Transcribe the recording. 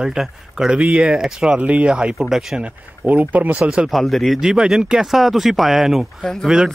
है, कड़वी है, एक्स्ट्रा अर्ली है, हाई प्रोडक्शन है और ऊपर मुसलसल फल दे रही है। जी भाईजान, कैसा तुसी पाया इनू? विजिट।